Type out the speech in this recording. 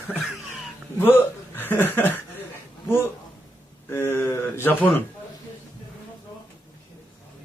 Bu Japon'un.